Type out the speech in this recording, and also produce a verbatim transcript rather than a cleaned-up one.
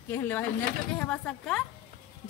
Que es el, el nervio que se va a sacar.